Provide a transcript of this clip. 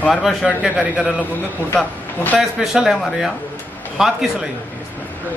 हमारे पास शर्ट के कारीगर अलग होंगे, कुर्ता स्पेशल है हमारे यहाँ, हाथ की सिलाई होती है इसमें।